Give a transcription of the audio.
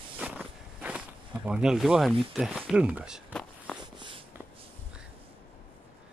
Vaba on jalge vahel, mitte rõngas.